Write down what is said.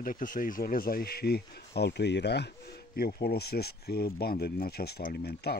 Decât să izolez aici și altuirea. Eu folosesc bandă din aceasta alimentară.